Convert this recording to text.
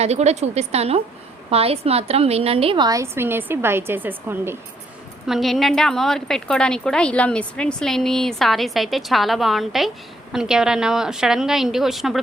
అది కూడా చూపిస్తాను. వాయిస్ మాత్రం వినండి, వాయిస్ వినేసి బై చేసేసుకోండి. మనకి ఏంటంటే అమ్మవారికి పెట్టుకోవడానికి కూడా ఇలా మిస్ప్రింట్స్ లేని సారీస్ అయితే చాలా బాగుంటాయి. మనకి ఎవరైనా సడన్గా ఇంటికి వచ్చినప్పుడు.